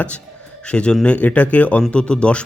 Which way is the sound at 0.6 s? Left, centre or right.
Left.